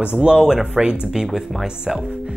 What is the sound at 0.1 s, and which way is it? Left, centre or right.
Speech, right.